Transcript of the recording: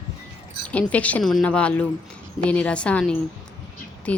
Infection ఉన్నవాళ్ళు దీని రసాన్ని.